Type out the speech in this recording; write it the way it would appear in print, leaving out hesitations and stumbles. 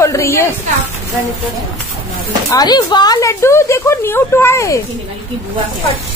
बोल रही है। अरे वाह लड्डू, देखो न्यू टॉय।